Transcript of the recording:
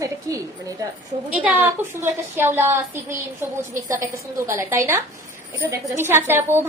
এটা কি, মানে এটা সবুজ? এটা খুব সুন্দর একটা শ্যাওলা, সি গ্রিন, সবুজ মিক্স আপ একটা সুন্দর কালার, তাই না? এটা দেখো। নিশা আক্তার আপু।